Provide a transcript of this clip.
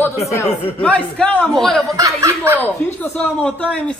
Do céu. Vai, escala, amor. Amor, eu vou cair, amor. Finge que eu sou uma montanha, me